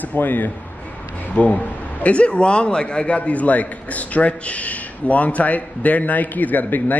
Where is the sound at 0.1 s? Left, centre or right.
Left.